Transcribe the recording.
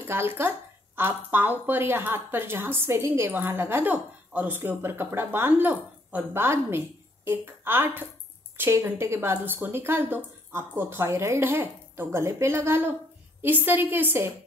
निकाल कर आप पाँव पर या हाथ पर जहां स्वेलिंग है वहां लगा दो और उसके ऊपर कपड़ा बांध लो और बाद में एक 8-6 घंटे के बाद उसको निकाल दो। आपको थायराइड है तो गले पे लगा लो। इस तरीके से।